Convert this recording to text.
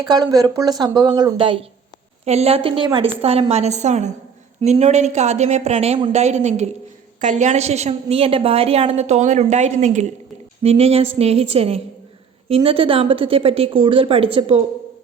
ക്കാളും വെറുപ്പുള്ള സംഭവങ്ങൾ ഉണ്ടായി. എല്ലാത്തിന്റെയും അടിസ്ഥാനം മനസ്സാണ്. നിന്നോടെനിക്ക് ആദ്യമേ പ്രണയമുണ്ടായിരുന്നെങ്കിൽ, കല്യാണശേഷം നീ എന്റെ ഭാര്യയാണെന്ന് തോന്നലുണ്ടായിരുന്നെങ്കിൽ നിന്നെ ഞാൻ സ്നേഹിച്ചേനെ. ഇന്നത്തെ ദാമ്പത്യത്തെപ്പറ്റി കൂടുതൽ പഠിച്ചപ്പോൾ.